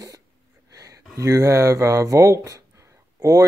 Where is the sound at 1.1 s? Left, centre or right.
Right.